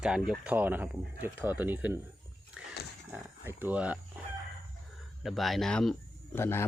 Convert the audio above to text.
การยกท่อนะครับผมยกท่อตัวนี้ขึ้น ไอตัว ระบายน้ำถ้าน้ำ